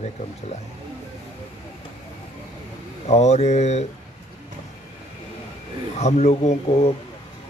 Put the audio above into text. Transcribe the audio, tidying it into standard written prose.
कार्यक्रम चला है और हम लोगों को।